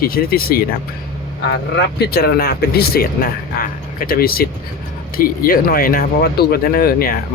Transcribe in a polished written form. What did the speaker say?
ชนิดที่ 4 นะครับ รับพิจารณาเป็นพิเศษนะก็จะมีสิทธิเยอะหน่อยนะ เพราะว่าตู้คอนเทนเนอร์เนี่ย